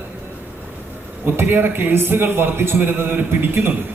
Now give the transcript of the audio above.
ഒത്തിരിയേറെ കേസുകൾ വർദ്ധിച്ചു വരുന്നത് അവർ പിടിക്കുന്നുണ്ട്.